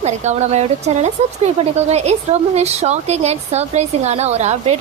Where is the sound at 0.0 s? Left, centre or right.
Right.